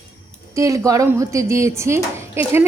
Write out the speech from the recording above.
তেল গরম হতে দিয়েছি। এখানে।